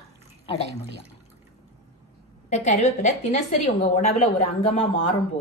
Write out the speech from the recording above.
அடைய முடியும். இந்த கருவேப்பிலை தினசரி உங்க உணவுல ஒரு அங்கமா மாறும்.